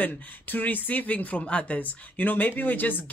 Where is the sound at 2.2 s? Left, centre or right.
Left.